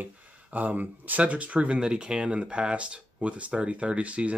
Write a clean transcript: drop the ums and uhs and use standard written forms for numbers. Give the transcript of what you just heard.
Cedric's proven that he can in the past with his 30-30 season.